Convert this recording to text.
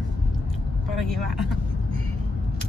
Para llevar.